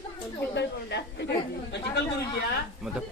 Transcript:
मग.